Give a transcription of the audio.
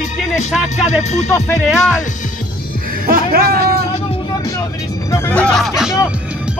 Tiene saca de puto cereal. He desayunado unos Rodris, no me digas que no.